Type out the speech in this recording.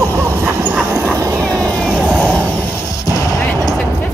All right, that took